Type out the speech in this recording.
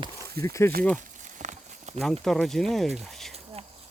이렇게 지금 낭 떨어지네, 여기가 지금.